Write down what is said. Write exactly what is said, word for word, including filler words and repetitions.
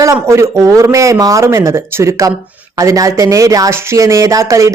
ഒരു ഓർമ്മയായി മാറുമെന്നത് ചുരുക്കം. അതിനാൽ തന്നെ രാഷ്ട്രീയ നേതാക്കൾ.